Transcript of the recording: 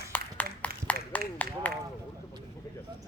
이거만 하면 오른쪽 방향.